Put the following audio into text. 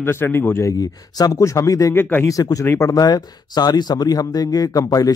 Understanding हो जाएगी। सब कुछ हम ही देंगे, कहीं से कुछ नहीं पढ़ना है, सारी समरी हम देंगे, कंपाइलेशन।